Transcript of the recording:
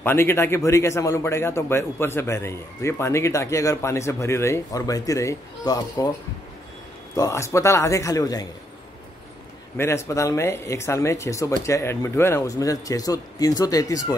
पानी की टाकी भरी कैसा मालूम पड़ेगा? तो ऊपर से बह रही है। तो ये पानी की टाकी अगर पानी से भरी रही और बहती रही तो आपको तो अस्पताल आधे खाली हो जाएंगे। मेरे अस्पताल में एक साल में 600 बच्चे एडमिट हुए ना, उसमें से 600 333 को।